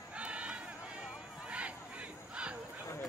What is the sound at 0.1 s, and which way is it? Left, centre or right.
Battle cry, centre.